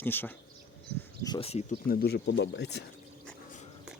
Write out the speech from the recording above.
Щось їй тут не дуже подобається.